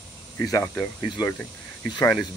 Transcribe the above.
He's out there. He's lurking. He's trying his